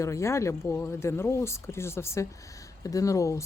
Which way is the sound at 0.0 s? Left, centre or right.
Centre.